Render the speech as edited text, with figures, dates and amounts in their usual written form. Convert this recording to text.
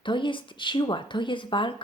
To jest siła, to jest walka.